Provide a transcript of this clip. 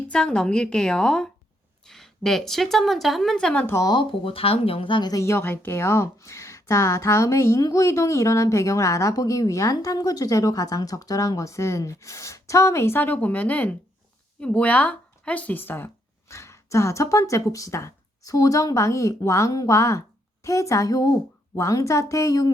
장 넘길게요. 네, 실전 문제 한 문제만 더 보고 다음 영상에서 이어갈게요. 자, 다음에 인구 이동이 일어난 배경을 알아보기 위한 탐구 주제로 가장 적절한 것은, 처음에 이 사료 보면은 이게 뭐야? 할 수 있어요. 자, 첫 번째 봅시다. 소정방이 왕과 태자효, 왕자태육.